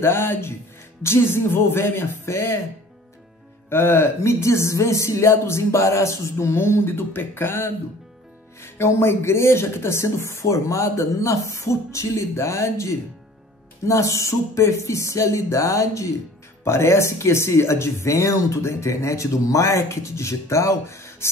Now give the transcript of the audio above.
Desenvolver minha fé, me desvencilhar dos embaraços do mundo e do pecado. É uma igreja que está sendo formada na futilidade, na superficialidade. Parece que esse advento da internet, do marketing digital,